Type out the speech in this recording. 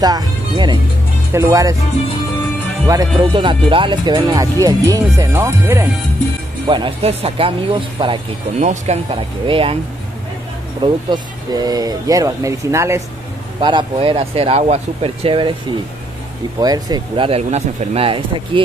Miren, este lugar es productos naturales que venden aquí, el ginseng, ¿no? Miren. Bueno, esto es acá, amigos, para que conozcan, para que vean productos de hierbas medicinales para poder hacer agua súper chéveres y poderse curar de algunas enfermedades. Este aquí.